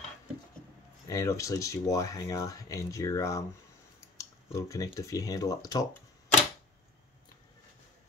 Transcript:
And obviously just your wire hanger and your little connector for your handle up the top.